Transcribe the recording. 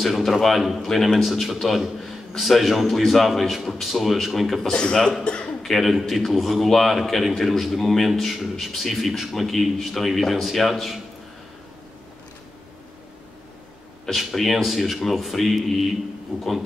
Ser um trabalho plenamente satisfatório, que sejam utilizáveis por pessoas com incapacidade, quer em título regular, quer em termos de momentos específicos, como aqui estão evidenciados. As experiências, como eu referi, e o